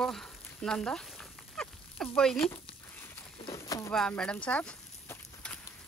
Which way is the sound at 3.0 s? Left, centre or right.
Centre.